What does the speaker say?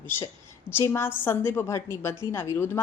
છે, જેમાં સંદીપ ભટ્ટની બદલીના વિરોધમાં.